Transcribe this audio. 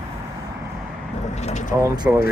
Tamam.